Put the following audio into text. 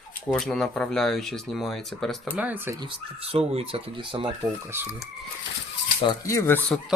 Кожна направляюча знімається, переставляється і всовується тоді сама полка сюди. Так, і висота.